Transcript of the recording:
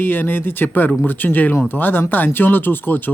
అనేది చెప్పారు మృత్యుంజయులు అవుతాం, అదంతా అంత్యంలో చూసుకోవచ్చు.